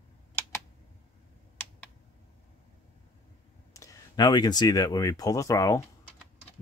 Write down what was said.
Now we can see that when we pull the throttle,